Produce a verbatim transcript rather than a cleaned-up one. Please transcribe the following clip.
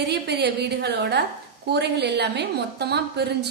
பெரிய பெரிய வீடுகளோட கூரைகள் எல்லாமே மொத்தமா பிரிஞ்சு.